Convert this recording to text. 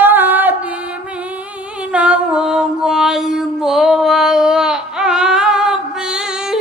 والكاظمين الغيظ والعافين.